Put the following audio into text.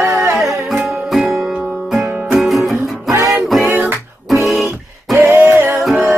When will we ever?